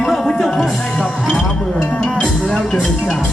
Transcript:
มากพระเจ้าค่ะ ให้กับผาเมืองแล้วเดินจาก